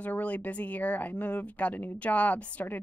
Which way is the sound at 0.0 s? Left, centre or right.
Left.